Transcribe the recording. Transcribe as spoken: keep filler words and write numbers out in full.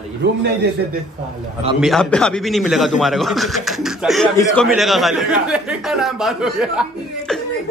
Room नहीं देते थे साला। अभी अब अभी भी नहीं मिलेगा तुम्हारे को, इसको मिलेगा खाली। बात हो गया।